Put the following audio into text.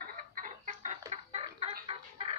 (no speech)